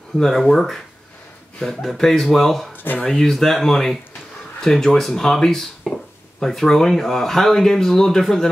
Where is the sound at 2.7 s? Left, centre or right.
Left.